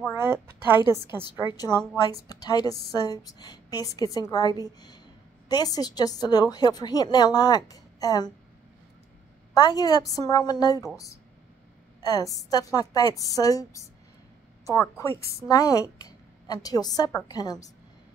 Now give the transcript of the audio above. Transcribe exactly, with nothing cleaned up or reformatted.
Up. Potatoes can stretch a long ways. Potato soups, biscuits and gravy. This is just a little helpful hint. Now, like, um, buy you up some Ramen noodles, uh, stuff like that, soups, for a quick snack until supper comes.